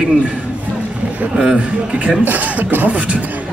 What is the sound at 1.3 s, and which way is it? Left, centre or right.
Speech, centre.